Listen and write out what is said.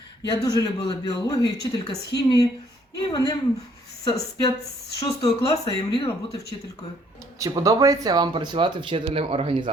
Я дуже любила біологію, вчителька з хімії, і вони з 6 класу я мріяла бути вчителькою. Чи подобається вам працювати вчителем організатором?